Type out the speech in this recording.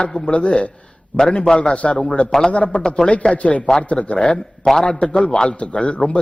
பார்க்கும் பொழுது பரணி பால்ராஜ் சார், உங்களுடைய பலதரப்பட்ட தொலைக்காட்சிகளை பார்த்திருக்கிறேன். பாராட்டுக்கள், வாழ்த்துக்கள். ரொம்ப